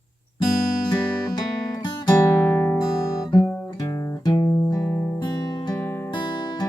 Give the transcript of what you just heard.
(no speech)